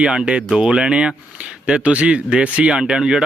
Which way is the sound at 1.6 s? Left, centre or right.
Right.